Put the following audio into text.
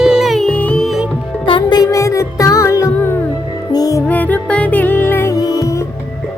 தந்தை வெறுத்தாலும் நீர் வெறுப்பதில்லையே.